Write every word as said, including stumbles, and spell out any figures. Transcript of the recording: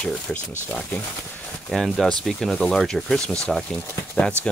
Christmas stocking. And uh, speaking of the larger Christmas stocking, that's gonna